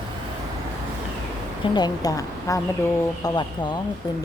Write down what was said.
ช่างแดงจะพามาดูประวัติของปืน